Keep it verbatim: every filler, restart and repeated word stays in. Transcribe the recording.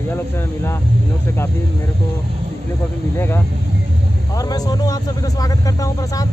भैया लोग से मैं मिला, इन लोग से काफ़ी मेरे को सीखने को भी मिलेगा। और मैं सोनू आप सभी का स्वागत करता हूं प्रशांत।